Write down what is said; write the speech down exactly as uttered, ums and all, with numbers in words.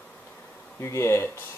You get